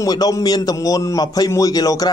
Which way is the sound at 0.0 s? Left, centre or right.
Left.